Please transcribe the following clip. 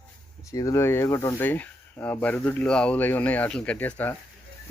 సీదులు ఏ ఒకటి ఉంటాయి, బరిదుడ్లు ఆవులు అవి ఉన్నాయి, వాటిని కట్టేస్తా.